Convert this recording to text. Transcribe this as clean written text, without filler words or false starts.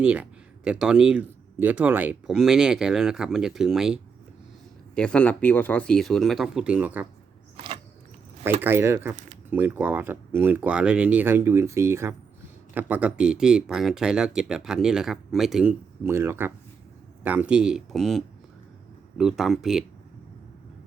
นี่แหละ แต่ตอนนี้เหลือเท่าไหร่ ผมไม่แน่ใจแล้วนะครับ มันจะถึงไหม แต่สำหรับปีพศ40ไม่ต้องพูดถึงหรอกครับ ไปไกลแล้วครับหมื่นกว่าบาทหมื่นกว่าแล้วในนี่ถ้า UNC ครับ ถ้าปกติที่ผ่านการใช้แล้ว7-8 พันนี่แหละครับ ไม่ถึงหมื่นหรอกครับ ตามที่ผมดูตามเพจ